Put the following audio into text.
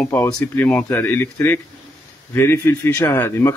Pompe à eau supplémentaire électrique، vérifier الفيشه هذه. ما.